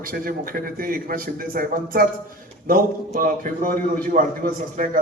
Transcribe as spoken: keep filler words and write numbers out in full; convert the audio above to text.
पक्षाचे मुख्य नेते एकनाथ शिंदे साहेबांचाच नऊ फेब्रुवारी रोजी वाढदिवस असल्या.